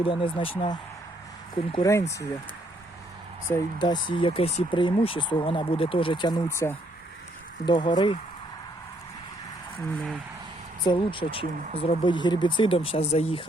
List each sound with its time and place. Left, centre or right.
0.0 s speech: left
3.5 s speech: centre
10.8 s speech: left